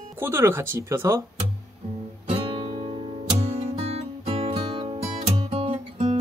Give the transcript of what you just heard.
코드를 같이 입혀서.